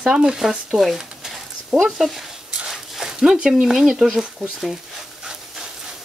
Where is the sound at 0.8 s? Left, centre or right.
Centre.